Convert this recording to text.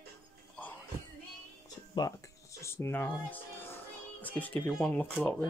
Oh, back, it's just nice. Let's just give you one look about this.